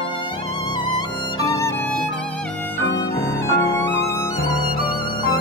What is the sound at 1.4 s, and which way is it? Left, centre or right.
Music, centre.